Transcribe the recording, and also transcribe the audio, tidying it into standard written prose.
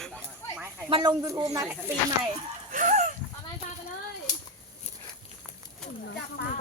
มันลง YouTube นะปีใหม่ ไปไปเลย